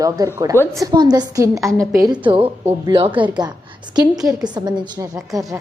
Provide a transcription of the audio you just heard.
Blogger కూడా. Once upon the skin అన్న పేరుతో ఓ బ్లాగర్గా స్కిన్ కేర్కి సంబంధించిన.